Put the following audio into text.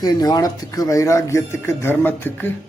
ஞானத்துக்கு, வைராக்கியத்துக்கு, தர்மத்துக்கு.